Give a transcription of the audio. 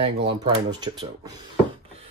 Angle on prying those chips out.